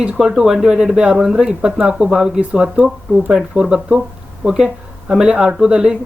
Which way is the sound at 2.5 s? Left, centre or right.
Right.